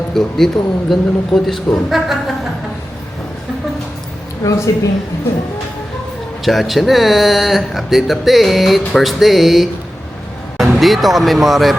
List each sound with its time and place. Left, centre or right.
0.1 s speech: centre
1.9 s a sound: centre
4.4 s speech: left
6.4 s speech: centre
10.8 s speech: centre